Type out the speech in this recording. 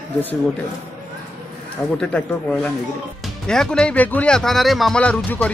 JCB ଗୋଟେ ଆଉ ଗୋଟେ ଟ୍ରାକ୍ଟର ପଳେଇଲା ନେଇକିରି। ଏହାକୁ ନେଇ ବେଗୁନିଆ ଥାନାରେ ମାମଲା ରୁଜୁ।